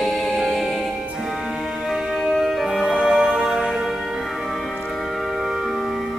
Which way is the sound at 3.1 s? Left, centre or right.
Centre.